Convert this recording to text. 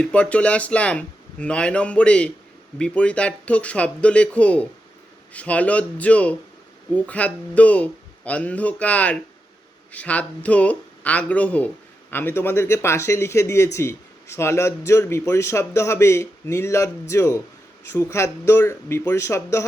এরপর চলে আসলাম 9 নম্বরে, বিপরীতার্থক শব্দ লেখো। সলজ্জ, কুখাদ্য, অন্ধকার, সাধ্য, আগ্রহ। আমি তোমাদেরকে পাশে লিখে দিয়েছি। সলজ্জর বিপরীত শব্দ হবে নির্লজ্জ, সুখাদ্যর বিপরীত শব্দ।